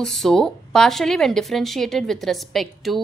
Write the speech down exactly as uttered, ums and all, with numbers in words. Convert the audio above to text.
So partially when differentiated with respect to.